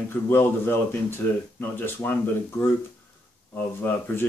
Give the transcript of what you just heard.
And could well develop into not just one but a group of